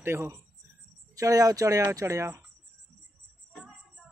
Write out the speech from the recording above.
हो। चढ़ जाओ चढ़ जाओ चढ़ जाओ।